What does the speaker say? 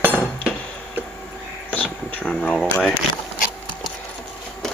So we can try and roll away.